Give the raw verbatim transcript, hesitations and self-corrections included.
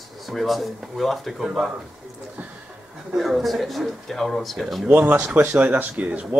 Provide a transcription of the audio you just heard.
We'll have, we'll have to come back. Get our own sketch show. Get our own sketch show. And one last question I'd ask you is what.